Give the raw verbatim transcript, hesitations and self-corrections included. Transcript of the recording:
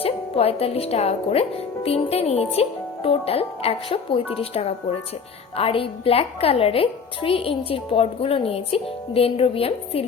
পঁয়তাল্লিশ টাকা করে, তিনটে নিয়েছি, টোটাল একশো পঁয়ত্রিশ টাকা পড়েছে। আর এই ব্ল্যাক কালারের থ্রি ইঞ্চির পটগুলো নিয়েছি ডেন্ড্রোবিয়াম।